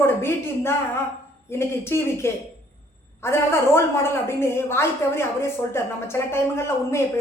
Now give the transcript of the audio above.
B team தான் இன்னைக்கு TVK. அதனால தான் ரோல் மாடல் அப்படின்னு வாய் தவறி அவரே சொல்லிட்டார். நம்ம சில டைமுங்களில் உண்மையை.